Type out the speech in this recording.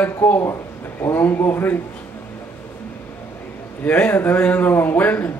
La escoba, le pone un gorrito. Y mira, está viniendo Don Welly.